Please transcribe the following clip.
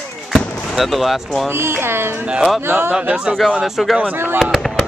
Is that the last one? The end. No. Oh, no, no, they're still going, they're still going. Really?